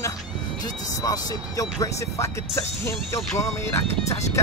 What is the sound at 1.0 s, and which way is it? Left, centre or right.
Speech, left.